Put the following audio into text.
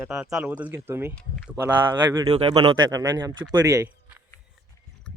आता चालवतच घेतो मी, तुम्हाला काय व्हिडिओ काय बनवता येणार नाही. आणि आमची परी आहे.